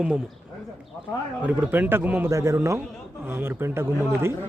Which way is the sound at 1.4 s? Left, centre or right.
Right.